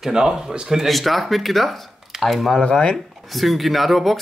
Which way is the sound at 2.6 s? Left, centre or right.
Left.